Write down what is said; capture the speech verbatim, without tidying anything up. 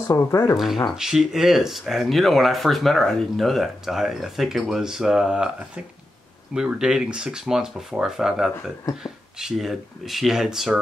Also a veteran, huh? She is, and you know, when I first met her, I didn't know that. I, I think it was, uh, I think we were dating six months before I found out that she had she had served.